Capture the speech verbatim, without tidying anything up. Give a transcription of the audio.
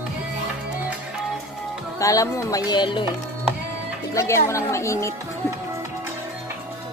Kala mo may yelo eh. Lagyan mo ng mainit.